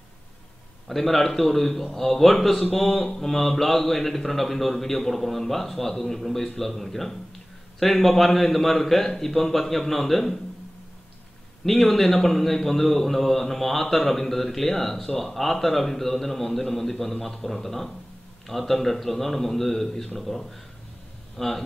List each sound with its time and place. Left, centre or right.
0.8 s speech: centre
11.6 s speech: centre